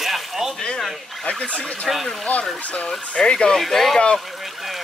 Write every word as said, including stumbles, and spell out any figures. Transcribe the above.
Yeah, all these do. I can see it turning water, so it's... There you go. There you go. Right, right there.